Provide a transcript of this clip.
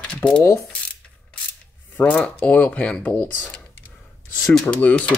Both front oil pan bolts super loose.